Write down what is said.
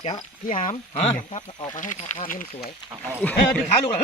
เดี๋ยวพี่หาม ฮะ พี่หามครับออกมาให้ภาพนี้มันสวย เฮ้ยดึงขาลูกเหรอ